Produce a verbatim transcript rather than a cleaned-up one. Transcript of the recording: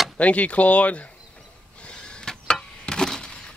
Thank you, Clyde.